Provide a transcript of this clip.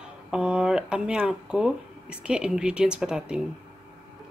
और अब मैं आपको इसके इंग्रेडिएंट्स बताती हूँ।